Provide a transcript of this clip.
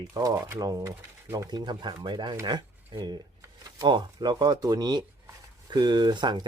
ก็ลองทิ้งคำถามไว้ได้นะเออ อ๋อแล้วก็ตัวนี้ คือสั่ง